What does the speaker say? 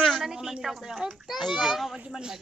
Ni tita ko. Ay,